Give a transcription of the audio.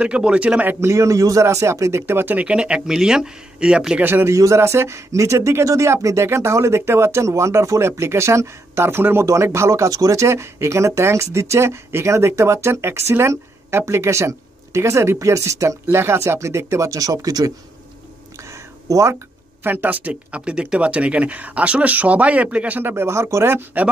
আপনাদেরকে বলেছিলাম 1 million user আছে, আপনি দেখতে পাচ্ছেন এখানে 1 মিলিয়ন এই অ্যাপ্লিকেশনের ইউজার আছে। নিচের দিকে যদি আপনি দেখেন তাহলে দেখতে পাচ্ছেন ওয়ান্ডারফুল অ্যাপ্লিকেশন, তার ফোনের মধ্যে অনেক ভালো কাজ করেছে, এখানে thanks দিচ্ছে। এখানে দেখতে পাচ্ছেন এক্সিলেন্ট অ্যাপ্লিকেশন, ঠিক আছে, রিপেয়ার সিস্টেম লেখা আছে, আপনি দেখতে পাচ্ছেন সব কিছুই ওয়ার্ক ফ্যান্টাস্টিক, আপনি দেখতে পাচ্ছেন এখানে। আসলে সবাই অ্যাপ্লিকেশনটা ব্যবহার করে এবং